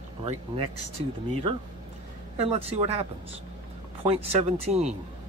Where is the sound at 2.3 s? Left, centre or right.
Centre.